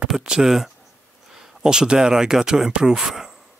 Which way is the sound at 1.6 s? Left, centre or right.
Centre.